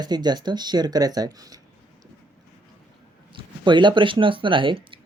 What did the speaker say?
जास्तीत जास्त शेअर करायचा आहे. पहिला प्रश्न असणार आहे.